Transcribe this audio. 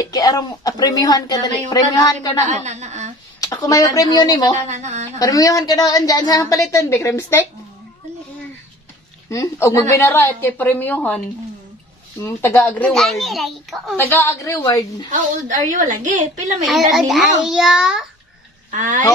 Kay arong premiuhan ka dali. Premiuhan ka na. Ako may premyo nimo. Premiuhan ka na andyan sa palitan big cream steak. Og magbinarait kay premiuhan. Taga agri-word. Taga agri-word. How old are you lagi? Pila may edad nimo? Ay.